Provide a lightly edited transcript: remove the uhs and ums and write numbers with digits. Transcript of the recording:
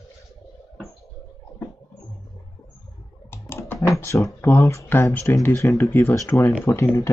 Right, so 12 times 20 is going to give us 240 Newton.